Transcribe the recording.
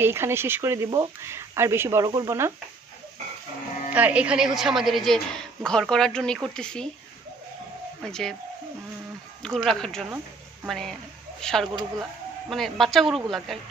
এইখানে শেষ করে দিব, আর বেশি বড় করব না। আর এখানে হচ্ছে আমাদের এই যে ঘর করার জন্যই করতেছি, ওই যে গরু রাখার জন্য, মানে ষাঁড় গরুগুলা, মানে বাচ্চা গরুগুলাকে আর কি।